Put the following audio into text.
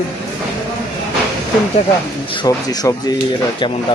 3 টাকা। সবজির কেমন দাম?